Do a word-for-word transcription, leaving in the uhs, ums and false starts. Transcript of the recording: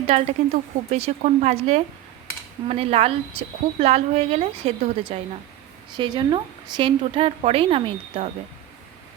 ডালটা কিন্তু খুব বেশিক্ষণ ভাজলে মানে লাল, খুব লাল হয়ে গেলে সেদ্ধ হতে চায় না, সেই জন্য সেন্ট ওঠার পরেই নামিয়ে দিতে হবে।